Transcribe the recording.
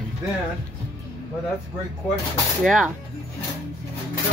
Then, well, that's a great question. Yeah.